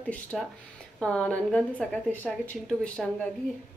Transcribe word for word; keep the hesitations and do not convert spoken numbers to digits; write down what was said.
ಇಷ್ಟ, ನನಗಂತೂ ಸಖತ್ ಇಷ್ಟ ಆಗಿ ಚಿಂಟುಗೆ ಇಷ್ಟ. ಹಂಗಾಗಿ.